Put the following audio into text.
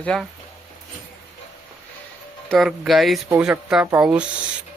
तर गाईस, पाहू शकता पाऊस.